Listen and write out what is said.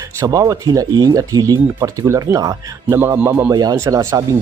Sa bawat hinaing at hiling partikular na ng mga mamamayan sa nasabing